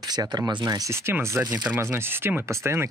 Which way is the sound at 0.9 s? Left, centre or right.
Right.